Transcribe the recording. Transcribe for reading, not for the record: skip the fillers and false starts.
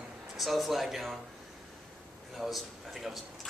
I saw the flag down, and I think I was